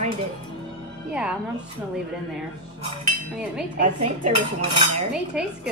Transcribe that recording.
Find it. Yeah, I'm not just gonna leave it in there. I mean, it may taste. I think there was one in there. It may taste good.